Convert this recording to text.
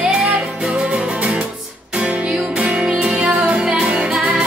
Never goes. You bring me up at night.